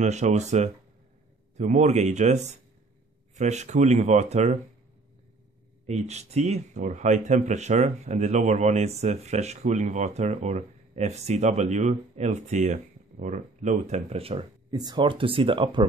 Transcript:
Shows two more gauges, fresh cooling water HT or high temperature, and the lower one is fresh cooling water or FCW LT or low temperature. It's hard to see the upper